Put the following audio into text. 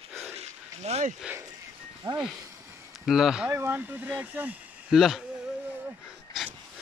ल। 1 2 3 action. ल।